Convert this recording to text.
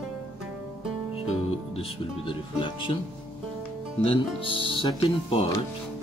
So this will be the reflection. Then second part.